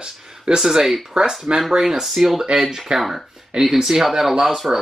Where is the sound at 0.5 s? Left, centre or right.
Centre.